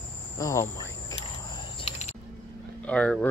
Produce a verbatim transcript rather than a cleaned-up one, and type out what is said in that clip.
Oh my god. Alright, we're